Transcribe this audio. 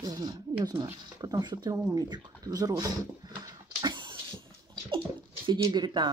Я знаю, я знаю. Потому что ты умничка, ты взрослый. Сиди, говорит, там.